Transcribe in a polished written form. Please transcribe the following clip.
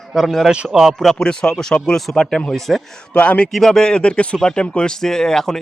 কারণ এরা পুরোপুরি সবগুলো সুপার ট্যাম হয়েছে। তো আমি কিভাবে এদেরকে সুপার ট্যাম করছি এখন।